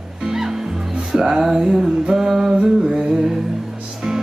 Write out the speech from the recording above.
Flying above the rest.